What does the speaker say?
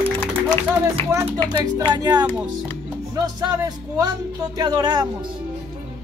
No sabes cuánto te extrañamos. No sabes cuánto te adoramos.